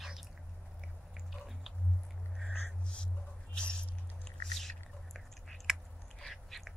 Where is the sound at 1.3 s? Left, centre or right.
Centre.